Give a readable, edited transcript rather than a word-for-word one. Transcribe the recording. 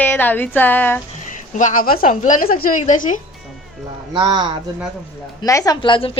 दहावीचा बाबा संपला ना सक्षम एकदाशी? संपला ना, अजून ना संपला. नाही संपला अजून.